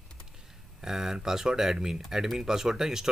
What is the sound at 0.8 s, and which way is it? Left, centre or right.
Speech, centre.